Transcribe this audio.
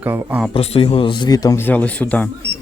А, просто його звітом взяли сюди.